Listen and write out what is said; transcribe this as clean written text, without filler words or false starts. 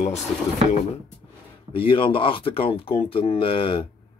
Lastig te filmen. Hier aan de achterkant komt een.